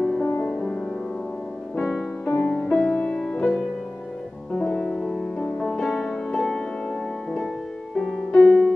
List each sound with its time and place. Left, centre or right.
0.0 s music: centre
1.8 s music: centre
4.6 s music: centre
8.3 s music: centre